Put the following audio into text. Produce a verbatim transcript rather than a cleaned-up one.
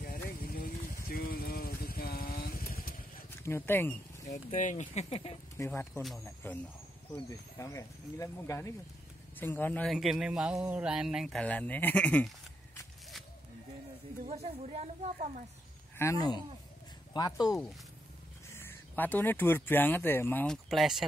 Gare Gunung Ijo lho tekan. Nyuting. Nyuting. Liwat kono nek rono. Pundi? Sampe ngilan munggah niku. Sing kono, sing kene mau ora eneng dalane. Dhuwur sing mburi anu ki apa, Mas? Anu. Watu. Watune dhuwur banget ya, mau kepleset.